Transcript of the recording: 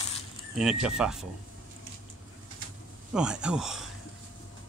In a kerfuffle. Right, oh.